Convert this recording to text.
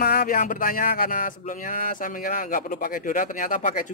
Maaf yang bertanya karena sebelumnya saya mengira nggak perlu pakai Dora, ternyata pakai juga.